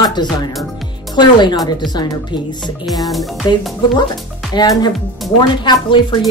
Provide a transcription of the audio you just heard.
Not designer, clearly not a designer piece, and they would love it and have worn it happily for years.